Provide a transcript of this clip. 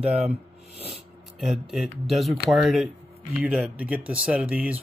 It does require you to get the set of these.